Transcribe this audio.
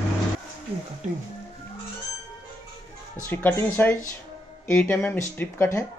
इसकी cutting size 8 mm strip cut है।